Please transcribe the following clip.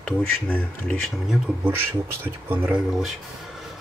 Точные. Лично мне тут больше всего, кстати, понравилось.